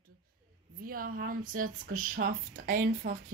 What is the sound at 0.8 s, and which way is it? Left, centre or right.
Speech, right.